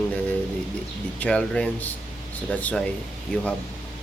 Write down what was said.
The children's. So that's why you have.